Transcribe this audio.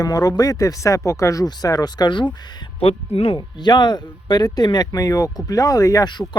Робити, все покажу, все розкажу. Ну, я перед тим, як ми його купляли, я шукав.